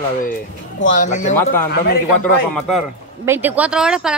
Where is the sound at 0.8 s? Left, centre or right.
Left.